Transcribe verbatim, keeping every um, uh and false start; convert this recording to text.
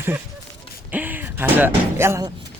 হাসা এলা।